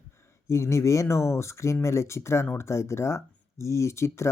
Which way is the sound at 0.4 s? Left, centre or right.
Left.